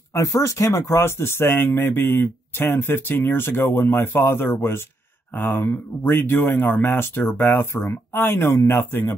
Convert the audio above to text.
I first came across this saying maybe 10, 15 years ago when my father was redoing our master bathroom. I know nothing